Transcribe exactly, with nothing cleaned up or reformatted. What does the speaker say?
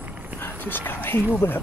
I just got healed up.